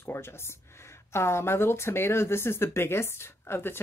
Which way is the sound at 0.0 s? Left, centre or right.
Left.